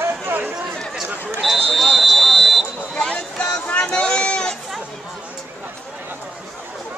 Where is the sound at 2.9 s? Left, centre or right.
Centre.